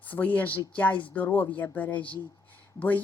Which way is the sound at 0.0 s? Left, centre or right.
Left.